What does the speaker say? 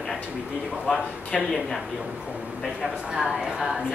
Activity ดีกว่าว่าแค่เรียนอย่างเดียวมันคงได้แค่ภาษา ใช่ค่ะ มี